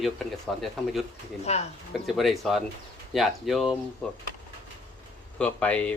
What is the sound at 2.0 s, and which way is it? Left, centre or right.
Speech, centre.